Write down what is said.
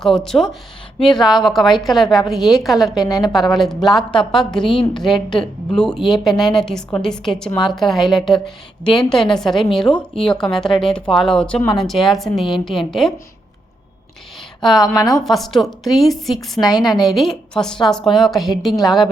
చేసుకోవచ్చు. మీరు ఒక white colour paper, ఏ కలర్ పెన్ అయినా పర్వాలేదు, బ్లాక్ తప్ప green, red, blue a pen అయినా తీసుకోండి. Sketch, marker, highlighter దేంతో అయినా సరే మీరు ఈ యొక్క మెథడ్ అనేది ఫాలో అవ్వచ్చు. మనం చేయాల్సింది ఏంటి అంటే మనం ఫస్ట్ 3 6 9 అనేది ఫస్ట్ రాసుకొని ఒక హెడ్డింగ్ లాగా.